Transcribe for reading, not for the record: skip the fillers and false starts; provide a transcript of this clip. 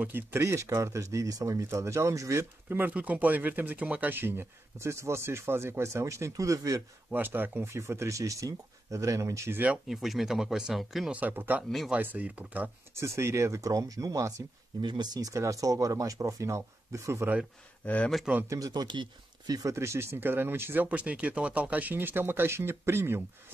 Aqui três cartas de edição limitada. Já vamos ver. Primeiro de tudo, como podem ver, temos aqui uma caixinha. Não sei se vocês fazem a coleção. Isto tem tudo a ver, lá está, com o FIFA 365, Adrenalyn XL. Infelizmente é uma coleção que não sai por cá, nem vai sair por cá. Se sair é de cromos, no máximo. E mesmo assim, se calhar só agora mais para o final de fevereiro. Mas pronto, temos então aqui FIFA 365 Adrenalyn XL. Depois tem aqui então a tal caixinha. Isto é uma caixinha premium.